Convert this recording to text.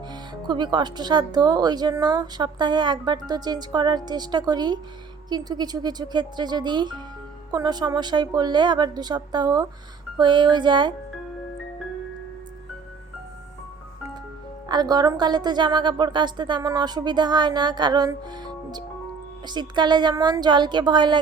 খুবই কষ্টসাধ্য। ওই জন্য সপ্তাহে একবার তো চেঞ্জ করার চেষ্টা করি, কিন্তু কিছু কিছু ক্ষেত্রে যদি কোনো সমস্যায় পড়লে আবার 2 সপ্তাহ হয়েও যায়। আর গরমকালে তো জামা কাপড় কাচতে তেমন অসুবিধা হয় না, কারণ শীতকালে যেমন জলকে ভয় লাগে।